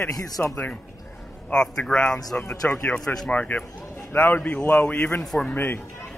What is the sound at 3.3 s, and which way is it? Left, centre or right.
Speech, left.